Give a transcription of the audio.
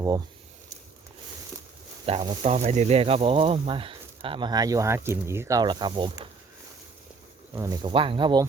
ผม ตามกันต่อไปเรื่อยๆครับผมมาพามาหาอยู่หากินอีกคือเก่าละครับผม นี่ก็ว่างครับผม